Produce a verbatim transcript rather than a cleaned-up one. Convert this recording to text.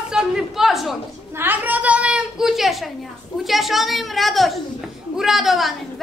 Rozsądnym porząd. Nagrodzonym ucieszenia, ucieszonym radości, uradowanym.